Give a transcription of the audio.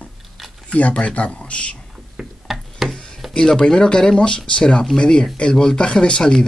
Y apretamos. Y lo primero que haremos será medir el voltaje de salida.